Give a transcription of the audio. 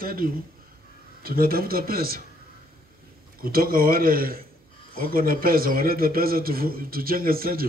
Stadium tunatafuta pesa kutoka wale wako na pesa, walete pesa tujenge stadium.